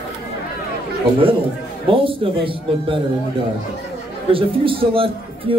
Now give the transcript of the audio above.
A little. Most of us look better in the dark. There's a few select few.